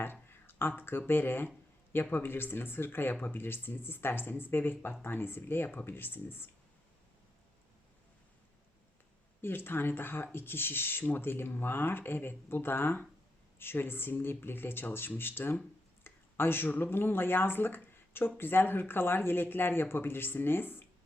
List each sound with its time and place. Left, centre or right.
0.0 s a sound: left
0.8 s speech: left
9.4 s speech: left